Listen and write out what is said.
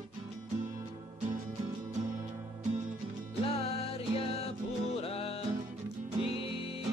L'aria pura di.